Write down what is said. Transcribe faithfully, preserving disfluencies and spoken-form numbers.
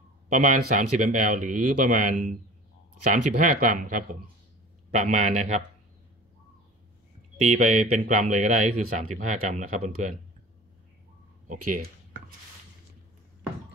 ประมาณ สามสิบมิลลิลิตร หรือประมาณ สามสิบห้า กรัมครับผม ประมาณนะครับ ตีไปเป็นกรัมเลยก็ได้ก็คือ สามสิบห้า กรัมนะครับเพื่อนๆ โอเค